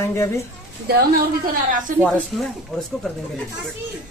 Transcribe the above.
आएंगे अभी फॉरेस्ट में और इसको कर देंगे।